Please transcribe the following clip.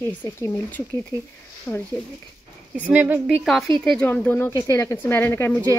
हिस्से की मिल चुकी थी। और ये देखें इसमें भी काफ़ी थे जो हम दोनों के थे, लेकिन सुमैरा ने कहा मुझे।